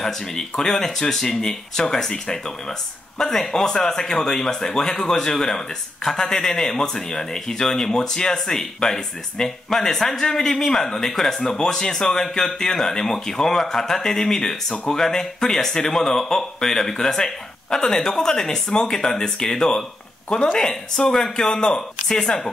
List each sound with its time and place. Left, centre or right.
0.0 s speech: centre